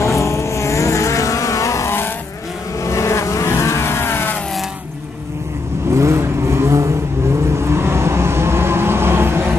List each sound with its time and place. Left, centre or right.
0.0 s vehicle: left
5.9 s vehicle: right